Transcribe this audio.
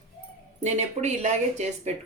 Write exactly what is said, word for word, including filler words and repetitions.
నేను ఎప్పుడు ఇలాగే చేసి పెట్టు.